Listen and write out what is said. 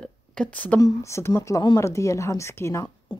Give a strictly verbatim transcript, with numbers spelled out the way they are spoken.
كتصدم صدمة العمر ديالها مسكينه.